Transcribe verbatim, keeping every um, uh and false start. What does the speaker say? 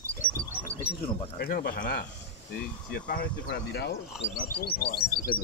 No pasa nada, eso no pasa nada. Eso no pasa nada. Si, si el pájaro este fuera tirado, todo el rato, ese.